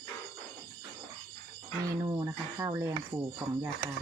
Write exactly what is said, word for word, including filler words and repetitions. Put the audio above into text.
เมนูนะคะ ข้าวแรงปู่ของยาพา